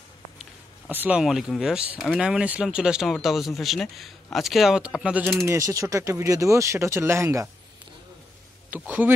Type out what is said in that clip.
আসসালামু আলাইকুম ভিউয়ার্স, আমি নাইমুন ইসলাম চলে আসলাম আবার তাবাসসুম ফ্যাশনে। আজকে আপনাদের জন্য নিয়ে এসে ছোট্ট একটা ভিডিও দেবো, সেটা হচ্ছে লেহেঙ্গা। তো খুবই